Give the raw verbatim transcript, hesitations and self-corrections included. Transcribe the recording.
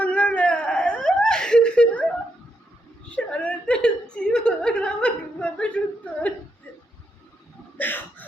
না। সারাটা জীবন আমাকে কথা শুনতে হচ্ছে।